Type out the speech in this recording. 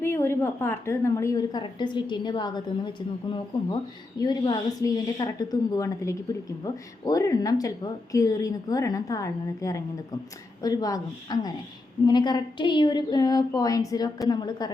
ഈ ഒരു പാർട്ട് നമ്മൾ ഈ ഒരു കറക്റ്റ് സ്ലിറ്റിന്റെ ഭാഗത്തു നിന്ന് വെച്ച് നോക്കുമ്പോൾ ഈ ഒരു ഭാഗം സ്ലീവിന്റെ കറക്റ്റ് തുമ്പ് വണ്ണത്തിലേക്ക് പിടിക്കുമ്പോൾ ഒരെണ്ണം ചിലപ്പോൾ കയറി നിൽക്കും, ഒരെണ്ണം താഴ്ന്നു നിൽക്കും, ഇറങ്ങി നിൽക്കും ഒരു ഭാഗം. അങ്ങനെ ഇങ്ങനെ കറക്റ്റ് ഈ ഒരു പോയിൻറ്റ്സിലൊക്കെ നമ്മൾ.